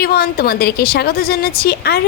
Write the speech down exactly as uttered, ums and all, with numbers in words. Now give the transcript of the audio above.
Everyone, তোমাদেরকে স্বাগত জানাচ্ছি আর।